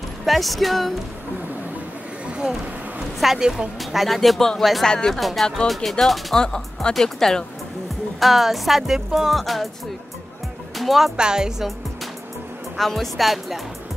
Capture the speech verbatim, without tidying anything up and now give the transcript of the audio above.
Parce que, bon, ça dépend. Ça, ça dépend. Ouais, ça dépend. D'accord, ok. Donc, on, on t'écoute alors. Euh, ça dépend un truc. Moi, par exemple, à mon stade là,